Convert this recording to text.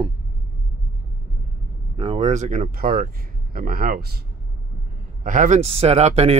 Now, where is it going to park at my house? I haven't set up any